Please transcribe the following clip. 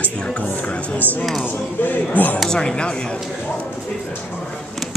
They are gold Graffles. Whoa. Whoa. Those aren't even out yet.